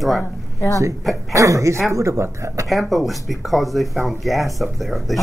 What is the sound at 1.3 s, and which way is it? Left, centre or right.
Speech, right.